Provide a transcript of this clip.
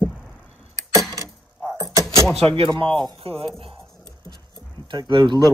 All right. Once I get them all cut, you take those little